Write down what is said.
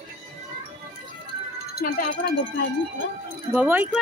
Sampai aku ora nggo banyu. Gawa iku.